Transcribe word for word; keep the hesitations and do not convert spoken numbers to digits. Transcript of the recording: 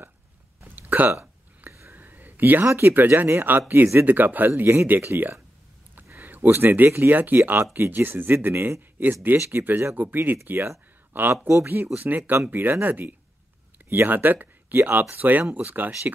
ख, यहां की प्रजा ने आपकी जिद का फल यहीं देख लिया। उसने देख लिया कि आपकी जिस जिद ने इस देश की प्रजा को पीड़ित किया, आपको भी उसने कम पीड़ा न दी, यहां तक कि आप स्वयं उसका शिकार।